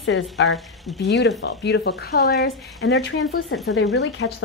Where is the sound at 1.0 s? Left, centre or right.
Left.